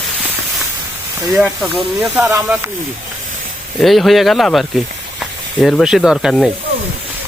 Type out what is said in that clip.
এই একটা জন নিয়েছে আর আমরা তিনজন। এই হয়ে গেল, আবার কি, এর বেশি দরকার নেই।